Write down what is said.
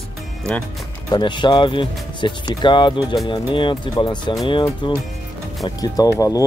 né? Tá minha chave, certificado de alinhamento e balanceamento. Aqui tá o valor.